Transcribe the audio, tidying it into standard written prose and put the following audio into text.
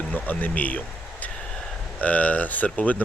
Анемію. Серповидно.